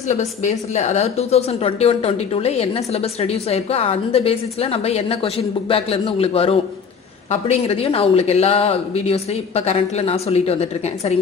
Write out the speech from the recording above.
Syllabus பேஸில், அதாவது 2021-22 என்ன சிலபஸ் ரெடியூஸ் ஆயிருக்கோ அந்த பேசிஸில் நம்ம என்ன கொஷின் புக் பேக்லேருந்து உங்களுக்கு வரும் அப்படிங்கிறதையும் நான் உங்களுக்கு எல்லா வீடியோஸ்லையும் இப்போ கரண்ட்டில் நான் சொல்லிட்டு வந்துட்டு இருக்கேன். சரிங்களா?